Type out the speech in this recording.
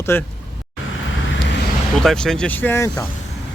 Tutaj wszędzie święta.